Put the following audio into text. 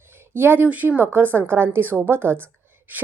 या दिवशी मकर संक्रांतीसोबतच.